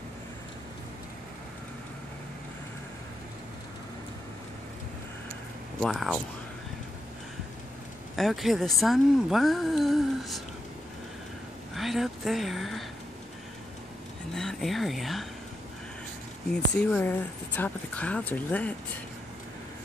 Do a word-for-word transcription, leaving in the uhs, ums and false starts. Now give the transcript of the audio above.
Wow. Okay, the sun was right up there in that area. You can see where the top of the clouds are lit.